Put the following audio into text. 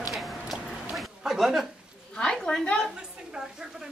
Hi, Glenda. Hi, Glenda. I'm listening back there, but I'm